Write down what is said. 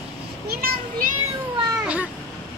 Minun blue.